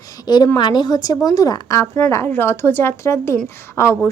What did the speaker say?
এর মানে হচ্ছে বন্ধুরা, আপনারা রথযাত্রার দিন অবশ্যই।